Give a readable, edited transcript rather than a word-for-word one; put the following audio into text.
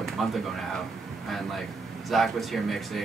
A month ago now, and like Zach was here mixing.